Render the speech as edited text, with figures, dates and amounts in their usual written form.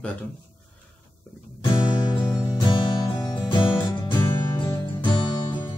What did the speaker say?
Pattern.